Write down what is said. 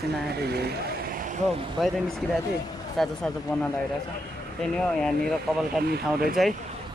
आएर यही र बाहिर निस्किरहेको थिएँ, साँचो साँचो पना लागिरहेछ। त्यही नै हो, यहाँनिर कपाल काट्ने ठाउँ रहेछ है।